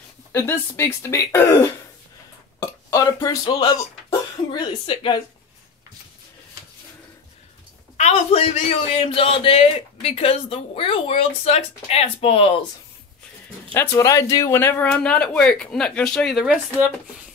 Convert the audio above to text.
And this speaks to me on a personal level. I'm really sick, guys. I'm gonna play video games all day because the real world sucks ass balls. That's what I do whenever I'm not at work. I'm not gonna show you the rest of them.